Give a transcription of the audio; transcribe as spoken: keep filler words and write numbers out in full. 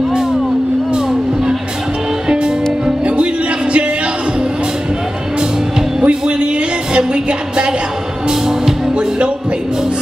And we left jail. We went in and we got back out with no papers.